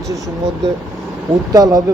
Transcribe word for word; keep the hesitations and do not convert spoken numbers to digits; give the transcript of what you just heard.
সমুদ্রে উত্তাল হবে।